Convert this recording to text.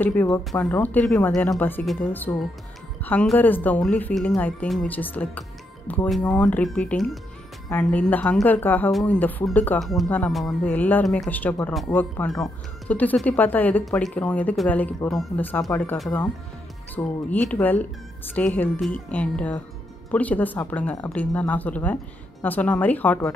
திருப்பி ஒர்க் பண்ணுறோம், திருப்பி மத்தியானம் பசிக்குது. So hunger is the only feeling I think which is like going on repeating. And இந்த ஹங்கருக்காகவும் இந்த ஃபுட்டுக்காகவும் தான் நம்ம வந்து எல்லாருமே கஷ்டப்படுறோம், ஒர்க் பண்ணுறோம். சுற்றி சுற்றி பார்த்தா எதுக்கு படிக்கிறோம், எதுக்கு வேலைக்கு போகிறோம், இந்த சாப்பாடுக்காக தான். So eat well, stay healthy and பிடிச்சதை சாப்பிடுங்க அப்படின்னு தான் நான் சொல்லுவேன். நான் சொன்ன மாதிரி ஹாட் வாட்டர்.